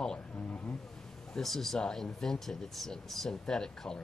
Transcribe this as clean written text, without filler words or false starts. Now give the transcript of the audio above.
Color. This is invented. It's a synthetic color.